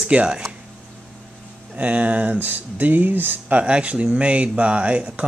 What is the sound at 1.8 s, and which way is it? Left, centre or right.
Speech, right.